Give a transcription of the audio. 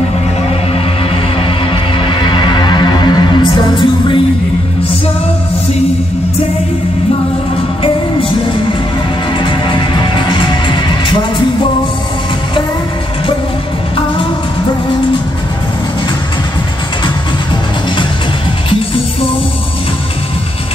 It's time to resuscitate my engine. Try to walk back where I ran. Keep control.